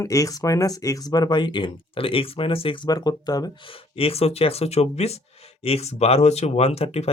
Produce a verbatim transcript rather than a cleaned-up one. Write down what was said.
X minus X bar by N। তাহলে x minus x bar করতে হবে। X হচ্ছে একশো চব্বিশ, এক্স বার হচ্ছে one thirty five.